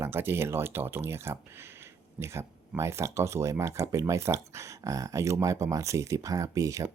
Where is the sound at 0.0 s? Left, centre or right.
Right.